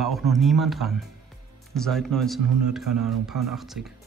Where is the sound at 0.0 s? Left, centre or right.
Centre.